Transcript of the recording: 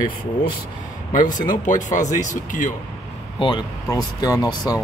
Reforço, mas você não pode fazer isso aqui, ó. Olha, para você ter uma noção.